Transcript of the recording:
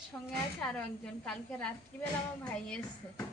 সঙ্গে আছে আরো একজন। কালকে রাত্রিবেলা আমার ভাই এসছে।